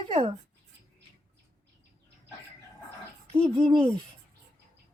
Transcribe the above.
কি জিনিস?